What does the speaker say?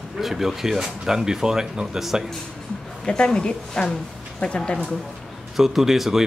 Should be okay. Done before, right? No, the site. The time we did, quite some time ago. So 2 days ago,